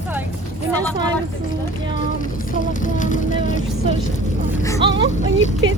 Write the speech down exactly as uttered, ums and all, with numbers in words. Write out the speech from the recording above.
Bu ne saygısızlık ya. Salaklar mı ne var şu sarışın. Aa, ayıp.